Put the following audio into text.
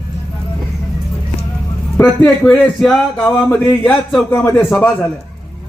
प्रत्येक वेळेस या गावामध्ये, याच चौकामध्ये सभा झाल्या.